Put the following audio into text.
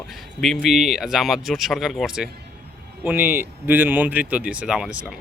BNP জামাত জোট সরকার করছে, উনি দুইজন মন্ত্রিত্ব দিয়েছে জামাত ইসলাম।